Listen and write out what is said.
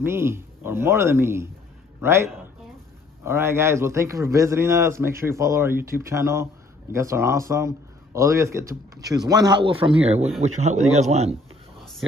Me or more than me, right? Yeah. All right, guys. Well, thank you for visiting us. Make sure you follow our YouTube channel. You guys are awesome. All of you guys get to choose one Hot Wheel from here. Which Hot Wheel you guys want?